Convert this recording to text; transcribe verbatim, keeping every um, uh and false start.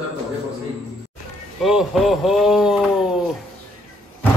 ओ हो हो।